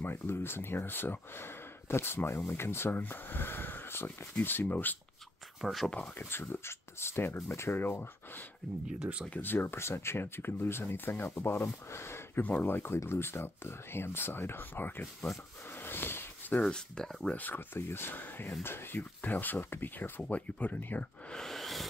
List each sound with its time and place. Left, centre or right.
0.0 s speech: left
5.6 s speech: centre
5.9 s speech: left
8.8 s speech: centre
9.4 s speech: left
12.4 s speech: left
12.6 s speech: left
15.7 s a sound: left
16.6 s speech: centre
17.3 s speech: left
21.3 s a sound: centre